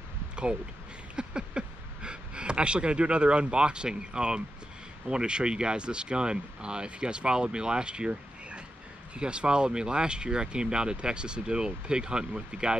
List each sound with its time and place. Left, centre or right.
1.1 s speech: centre